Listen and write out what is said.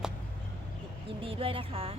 ยินดีด้วยนะคะ